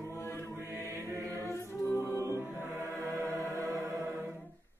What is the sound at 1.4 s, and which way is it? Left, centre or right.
A capella, left.